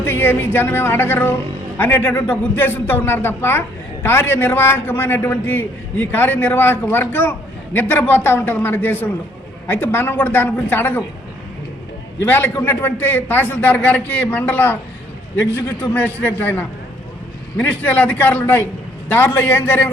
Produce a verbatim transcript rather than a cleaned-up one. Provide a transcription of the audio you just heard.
ఏమి జనం ఏమి అడగరు అనేటటువంటి ఒక ఉద్దేశంతో ఉన్నారు తప్ప కార్యనిర్వాహకమైనటువంటి ఈ కార్యనిర్వాహక వర్గం నిద్రపోతూ ఉంటుంది మన దేశంలో. అయితే మనం కూడా దాని గురించి అడగం. ఈవేళ ఇక్కడ ఉన్నటువంటి తహసీల్దార్ గారికి, మండల ఎగ్జిక్యూటివ్ మేజిస్ట్రేట్ అయిన మినిస్ట్రియల్ అధికారులు ఉన్నాయి. దారిలో ఏం జరిగింది?